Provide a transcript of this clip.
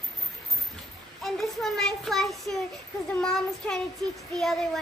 And this one might fly soon because the mom is trying to teach the other one.